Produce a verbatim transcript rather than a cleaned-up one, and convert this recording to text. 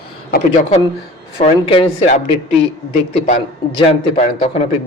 আপনি যখন ফরেন কারেন্সির আপডেটটি দেখতে পান, জানতে পারেন, তখন আপনি।